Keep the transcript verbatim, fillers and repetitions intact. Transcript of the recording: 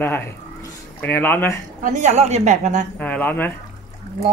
ได้ เป็นไงร้อนไหม อันนี้อย่าลอกเลียนแบบกันนะ อ่าร้อนไหม